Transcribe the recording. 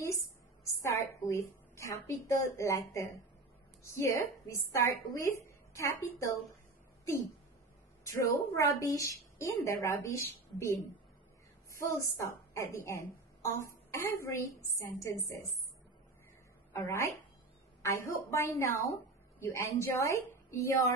Start with capital letter. Here we start with capital T. Throw rubbish in the rubbish bin. Full stop at the end of every sentences. Alright, I hope by now you enjoy your